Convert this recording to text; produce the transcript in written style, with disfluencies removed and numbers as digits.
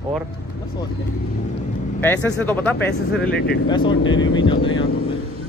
और बस और क्या? पैसे से तो बता, पैसे से रिलेटेड। पैसा ओंटारियो में ही ज़्यादा है यहाँ तो।